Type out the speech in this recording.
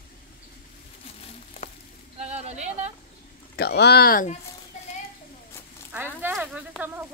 La Carolina. Cabal. Ahí deja, que ahorita estamos.